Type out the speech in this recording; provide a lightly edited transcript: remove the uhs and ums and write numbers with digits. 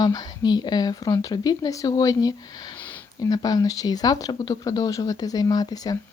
Мій фронт робіт на сьогодні. І, напевно, ще і завтра буду продовжувати займатися.